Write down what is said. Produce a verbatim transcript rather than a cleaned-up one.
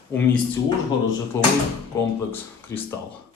У місті Ужгород житловий комплекс «Крістал».